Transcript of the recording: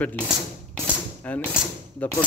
Rapidly, and the